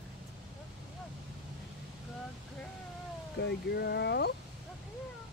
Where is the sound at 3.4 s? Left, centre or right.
Left.